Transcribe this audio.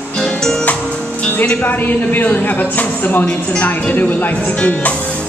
Does anybody in the building have a testimony tonight that they would like to give?